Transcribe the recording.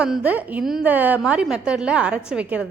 வந்து இந்த மாதிரி மெத்தடில் அரைச்சி வைக்கிறது.